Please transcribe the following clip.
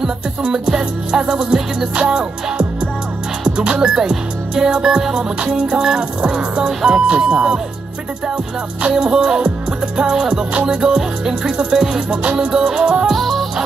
My fist on my chest as I was making the sound. Gorilla face. Yeah, boy, I'm a King Kong. Sing song. Exercise. 50,000, I play 'em whole. With the power of the Holy Ghost. Increase the faith, my only goal.